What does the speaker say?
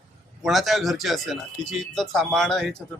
कोणाच्या घरची असे ना, तिची इज्जत सांभाळणं हे छत्रपती.